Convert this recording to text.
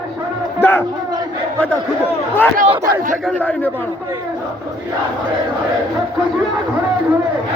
দা ওটা খুঁজে সেকেন্ড লাইনে বাড়া।